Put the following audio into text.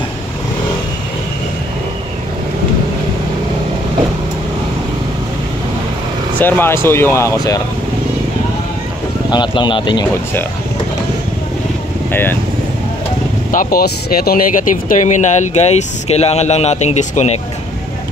Sir, makisuyo nga ako, sir. Angat lang natin yung hood, sir. Ayan. Tapos, etong negative terminal, guys, kailangan lang nating disconnect.